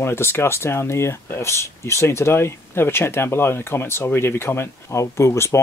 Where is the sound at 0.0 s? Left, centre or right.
Left.